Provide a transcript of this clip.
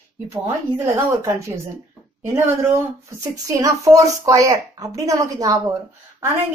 இப்போ இதுலதான் ஒரு கன்ஃபியூசன் என்ன வந்துடும்? 16னா 4 ஸ்கொயர் அப்படின்னு நமக்கு ஞாபகம் வரும். ஆனா இங்க